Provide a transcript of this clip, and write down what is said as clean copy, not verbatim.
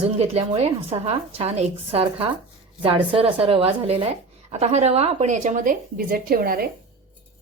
भाजून घेतल्यामुळे असा हा छान एकसारखा जाडसर असा रवा झालेला आहे. आता हा रवा आपण याच्यामध्ये भिजत ठेवणार आहे.